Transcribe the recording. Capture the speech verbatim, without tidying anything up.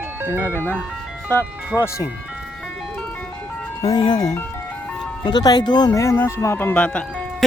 Tingnan natin ha. Stop crossing. Ayan. Punta tayo doon. Ayan ha, sa mga pambata.